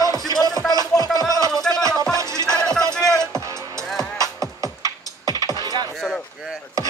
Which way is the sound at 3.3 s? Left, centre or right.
Right.